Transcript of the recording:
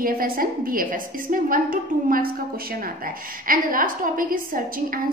DFS and BFS। इसमें 1 to 2 marks का question आता है। And the last topic is searching and